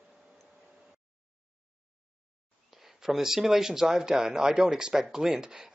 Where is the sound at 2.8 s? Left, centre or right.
Centre.